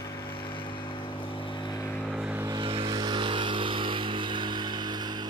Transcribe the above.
(no speech)